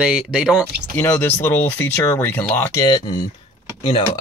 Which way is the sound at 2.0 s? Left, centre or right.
Left.